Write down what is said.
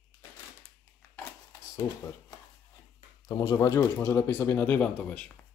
Super. To może Władziuś, może lepiej sobie na dywan to weź.